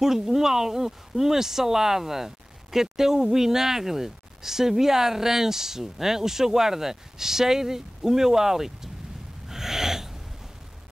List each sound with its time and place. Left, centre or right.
0.0 s speech: centre
9.5 s snort: centre